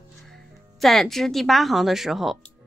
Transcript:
在织第8行的时候。